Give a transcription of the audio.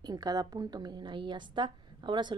En cada punto, miren, ahí ya está. Ahora se